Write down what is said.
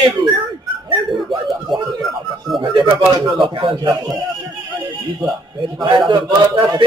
Uruguai dá força para a marcação. Cadê a bola colocada? Isa pede na Essa bola tá.